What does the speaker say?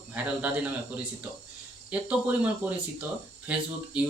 Viral দাদি নামে পরিচিত। এত পরিমাণ পরিচিত ফেসবুক।